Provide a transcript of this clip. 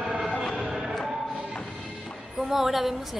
Como ahora vemos la